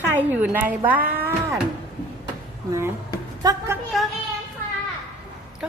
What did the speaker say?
ใครอยู่ในบ้าน นะก๊อกก๊อกก๊อก เองค่ะ ก๊